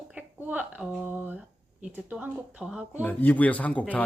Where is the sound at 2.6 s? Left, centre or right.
Centre.